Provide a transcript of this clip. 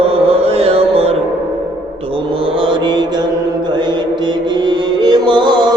আমার, তোমারই গান গাইতে গিয়ে।